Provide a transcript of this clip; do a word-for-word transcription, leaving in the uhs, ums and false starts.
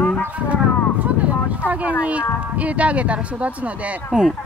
ちょっとでも日陰に入れてあげたら育つので。うん。